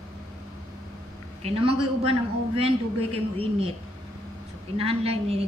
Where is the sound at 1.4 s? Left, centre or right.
Right.